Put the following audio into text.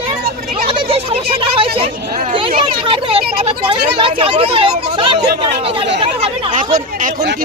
আমাদের যে সমস্যাটা হয়েছে, ট্রেনটা ছাড়বে, তারপর পয়সা চাকরি করে তারা ঠিক টাইমে যাবে, এটা তো হবে না। এখন এখন কি?